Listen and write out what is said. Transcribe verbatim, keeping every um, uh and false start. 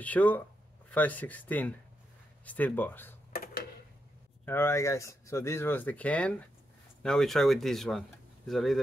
Two five sixteen steel bars. Alright guys, so this was the can. Now we try with this one. It's a little